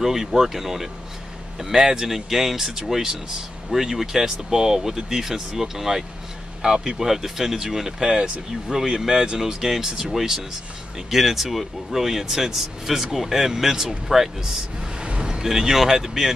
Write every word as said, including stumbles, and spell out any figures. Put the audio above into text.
Really working on it, imagining game situations, where you would catch the ball, what the defense is looking like, how people have defended you in the past. If you really imagine those game situations and get into it with really intense physical and mental practice, then you don't have to be in